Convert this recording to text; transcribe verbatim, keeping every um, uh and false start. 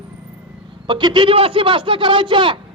पण किती दिवस ही भाषण करायची आहे?